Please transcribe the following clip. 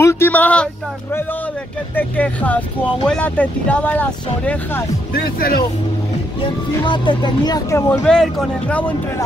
Última. Vuelta al ruedo, ¿de qué te quejas? Tu abuela te tiraba las orejas. Díselo. Y encima te tenías que volver con el rabo entre las